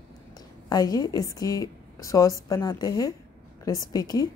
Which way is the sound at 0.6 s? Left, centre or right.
Centre.